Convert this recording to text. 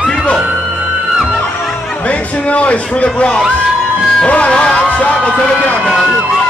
People, make some noise for the Bronx. All right, stop. Let's have a countdown.